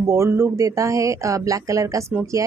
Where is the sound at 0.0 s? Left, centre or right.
Right.